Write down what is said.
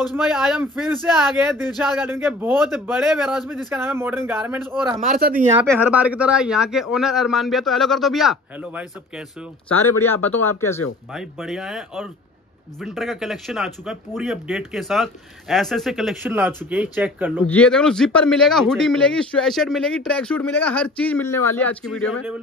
भाई आज हम फिर से आ गए हैं दिलशाद गार्डन के बहुत बड़े वेयरहाउस में, जिसका नाम है मॉडर्न गारमेंट्स। और हमारे साथ यहाँ पे हर बार की तरह यहाँ के ओनर अरमान भैया। तो हेलो कर दो भैया। हेलो भाई, सब कैसे हो? सारे बढ़िया, आप बताओ आप कैसे हो? भाई बढ़िया है। और विंटर का कलेक्शन आ चुका है पूरी अपडेट के साथ, ऐसे ऐसे कलेक्शन ला चुके हैं, चेक कर लो। ये देखो, जिपर मिलेगा, हुडी मिलेगी, स्वेटशर्ट मिलेगी, ट्रैक सूट मिलेगा, हर चीज मिलने वाली है आज की वीडियो में।